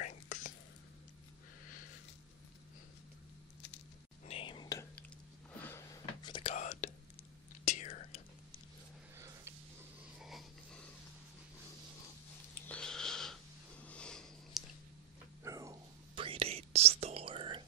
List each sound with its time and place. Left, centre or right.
0.0 s whispering: left
4.3 s whispering: left
6.5 s whispering: left
10.2 s a sound: centre
12.5 s a sound: centre
13.8 s sniff: centre
15.4 s dog: centre
16.2 s whispering: right